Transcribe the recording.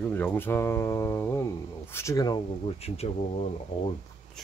지금 영상은 후지게 나온 거고, 진짜 보면 어우.